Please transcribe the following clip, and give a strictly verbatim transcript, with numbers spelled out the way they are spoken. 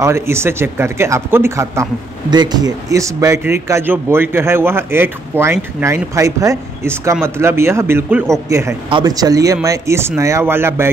और इसे चेक करके आपको दिखाता हूँ। देखिए, इस बैटरी का जो वोल्ट है वह आठ पॉइंट नौ पाँच है, इसका मतलब यह बिल्कुल ओके है। अब चलिए मैं इस नया वाला बैटरी।